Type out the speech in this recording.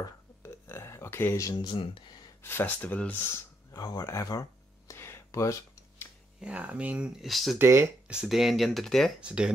occasions and festivals or whatever. But yeah, I mean, it's the day. It's the day in the end of the day. It's the day.